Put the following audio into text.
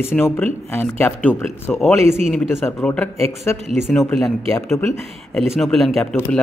Lisinopril and captopril. So all ACE inhibitors are prodrug except lisinopril and captopril. Lisinopril and captopril